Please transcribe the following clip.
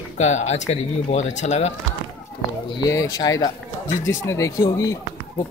का आज का रिव्यू बहुत अच्छा लगा। तो ये शायद जिसने देखी होगी वो।